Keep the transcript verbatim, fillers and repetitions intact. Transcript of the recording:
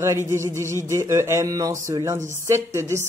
L I D G D J D E M en ce lundi sept décembre.